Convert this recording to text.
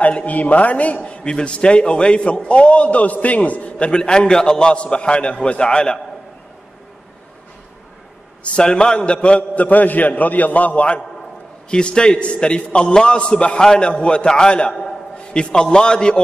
Al-Imani, we will stay away from all those things that will anger Allah subhanahu wa ta'ala. Salman the Persian radiyallahu anhu, he states that if Allah subhanahu wa ta'ala, if Allah the